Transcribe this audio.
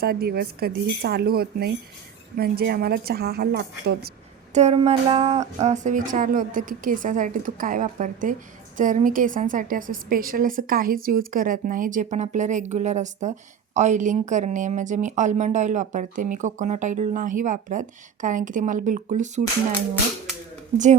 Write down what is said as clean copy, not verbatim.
दिवस कधीही चालू होत नाही, म्हणजे आम्हाला चहा हा लागतोच. तर मला असं विचारलं होतं की केसासाठी तू काय वापरते? तर मी केसांसाठी असं स्पेशल असं काहीच यूज करत नाही, जे पण आपलं रेग्युलर असतं. ऑइलिंग करणे म्हणजे मी ऑलमंड ऑइल वापरते, मी कोकोनट ऑइल नाही वापरत, कारण की ते मला बिलकुल सूट नाही होत. जेव्हा.